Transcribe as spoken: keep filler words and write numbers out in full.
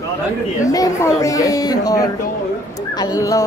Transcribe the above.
Memory or a lot.